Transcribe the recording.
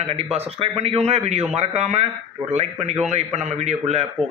கண்டிப்பாக சப்ஸ்கிரைப் பண்ணிக்கோங்க. வீடியோ மறக்காமல் ஒரு லைக் பண்ணிக்கோங்க. இப்போ நம்ம வீடியோக்குள்ளே போகலாம்.